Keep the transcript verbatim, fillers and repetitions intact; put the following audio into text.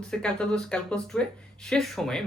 Calculus calculus two এ শেষ সময়ে।